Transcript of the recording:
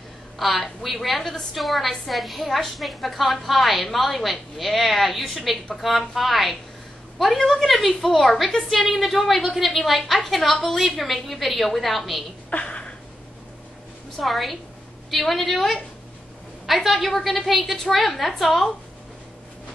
We ran to the store and I said, hey, I should make a pecan pie. And Molly went, yeah, you should make a pecan pie. What are you looking at me for? Rick is standing in the doorway looking at me like, I cannot believe you're making a video without me. I'm sorry. Do you want to do it? I thought you were going to paint the trim, that's all.